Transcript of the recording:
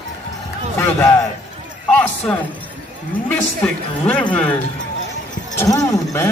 For that awesome Mystic River tune, man.